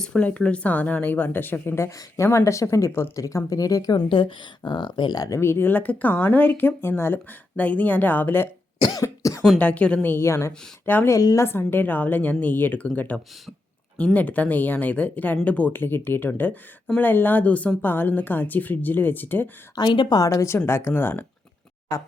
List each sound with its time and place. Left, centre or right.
0.0 s a woman's voice: centre; by 4.0 s left
4.6 s speech: left
5.4 s a woman's voice: left
7.5 s a woman's voice: left
8.9 s cough: left
9.6 s a woman's voice: centre
10.2 s speech: left
10.8 s a woman's voice: left
11.1 s speech: left
11.3 s a woman's voice: left
19.7 s a woman's voice: left
20.3 s speech: left